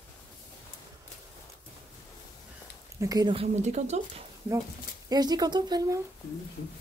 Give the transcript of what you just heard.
Dan kun je nog helemaal die kant op. Wel, eerst die kant op helemaal.